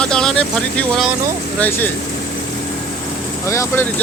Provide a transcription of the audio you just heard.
આ દાણાને ફરીથી ઓરાવાનો રહેશે. હવે આપણે.